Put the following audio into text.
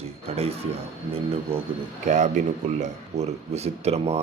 கடைசியா நின்று போகுது. கேபினுக்குள்ள ஒரு விசித்திரமான.